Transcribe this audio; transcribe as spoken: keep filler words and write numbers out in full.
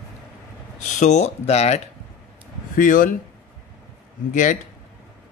So that fuel get.